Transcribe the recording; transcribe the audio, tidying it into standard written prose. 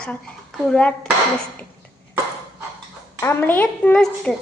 खा कुरात नसते, आम्हाला येत नसतं.